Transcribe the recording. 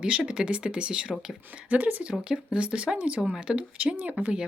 Більше 50 тисяч років. За 30 років застосування цього методу вчені виявили.